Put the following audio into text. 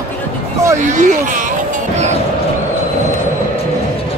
¡Ay, Dios!